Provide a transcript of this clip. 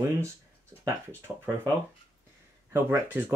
Wounds, so it's back to its top profile. Helbrecht has